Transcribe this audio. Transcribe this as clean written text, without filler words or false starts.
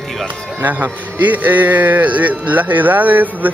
Festival. Sí. Ajá. Y las edades de